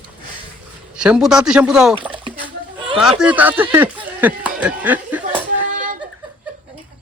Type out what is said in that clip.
Shampoo তাড়াতাড়ি, shampoo দাও তাড়াতাড়ি তাড়াতাড়ি।